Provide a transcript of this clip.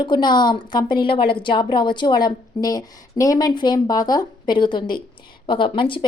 కోరుకున్న కంపెనీలో వాళ్ళకి జాబ్ రావచ్చు. వాళ్ళ name and fame బాగా పెరుగుతుంది. ఒక మంచి.